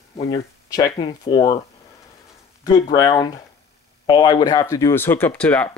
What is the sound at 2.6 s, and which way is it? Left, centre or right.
Speech, centre.